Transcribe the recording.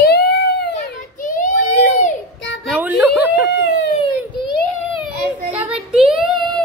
मैं उल्लू। कबड्डी।